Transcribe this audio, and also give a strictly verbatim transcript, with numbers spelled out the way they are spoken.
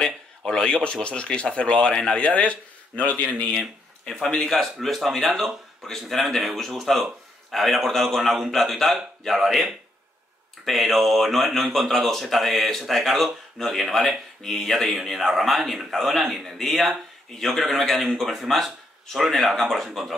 Os lo digo por si vosotros queréis hacerlo ahora en Navidades, no lo tienen ni en, en Family Cash, lo he estado mirando, porque sinceramente me hubiese gustado haber aportado con algún plato y tal, ya lo haré, pero no, no he encontrado seta de, seta de cardo, no tiene, ¿vale? Ni ya te digo, ni en Ahorramás, ni en Mercadona, ni en el Día, y yo creo que no me queda ningún comercio más, solo en el Alcampo las he encontrado.